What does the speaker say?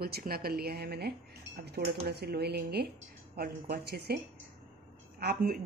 चिकना कर लिया है मैंने। अब थोड़ा थोड़ा से लोई लेंगे और इनको अच्छे से आप।